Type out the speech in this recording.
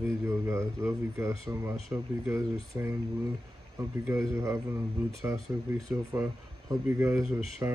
Video, guys. Love you guys so much. Hope you guys are staying blue. Hope you guys are having a blue-tastic week so far. Hope you guys are shining.